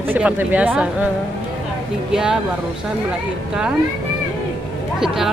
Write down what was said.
Seperti biasa. 3 baru saya melahirkan secara.